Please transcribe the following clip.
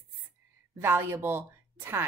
Valuable time.